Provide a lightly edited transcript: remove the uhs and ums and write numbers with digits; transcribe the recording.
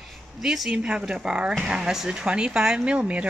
This impact bar has 25 mm.